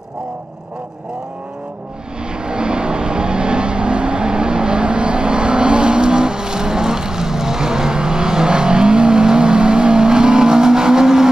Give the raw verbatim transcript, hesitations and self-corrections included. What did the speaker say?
(no speech)